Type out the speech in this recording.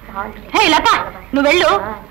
హే లత, నువ్వు వెళ్ళు.